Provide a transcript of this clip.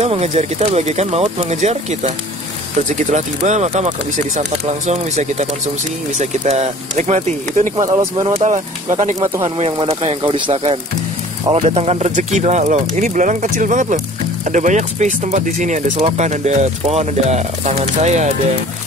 Mengejar kita bagaikan maut mengejar kita. Rezeki telah tiba, maka bisa disantap langsung, bisa kita konsumsi, bisa kita nikmati. Itu nikmat Allah Subhanahu wa taala. Maka nikmat Tuhanmu yang manakah yang kau dustakan? Allah datangkan rezeki lah loh. Ini belalang kecil banget loh. Ada banyak space tempat di sini, ada selokan, ada pohon, ada tangan saya, ada.